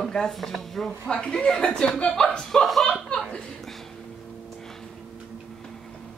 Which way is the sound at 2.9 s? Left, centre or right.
Centre.